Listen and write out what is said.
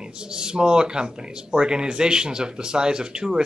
Small companies, organizations of the size of 2 or